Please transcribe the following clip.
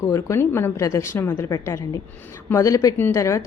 కోరుకొని మనం ప్రదక్షిణ మొదలు పెట్టాలండి. మొదలుపెట్టిన తర్వాత.